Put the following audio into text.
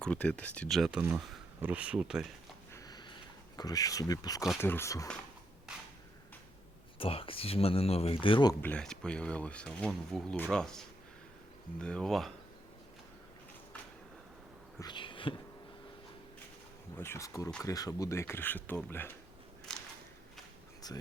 Крутити з тіджета на росу та й, коротше, собі пускати росу. Так, ці ж в мене нових дирок, блядь, появилося. Вон в углу раз, два. Коротше, бачу, скоро криша буде як решето, бля. Це.